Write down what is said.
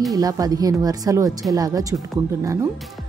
ఇలా 15 వరుసలు వచ్చేలాగా చుట్టుకుంటున్నాను.